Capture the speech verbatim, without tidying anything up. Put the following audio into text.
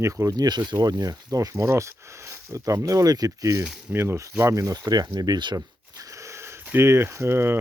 Холодніше, сьогодні знову ж мороз, там невеликий такий, мінус два, мінус три, не більше. І е,